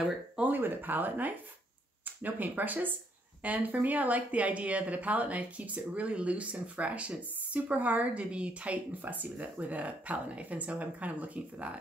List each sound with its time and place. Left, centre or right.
0.4 s speech: right